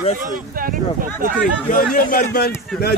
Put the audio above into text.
Referee. Look at it. Ghanaian madman.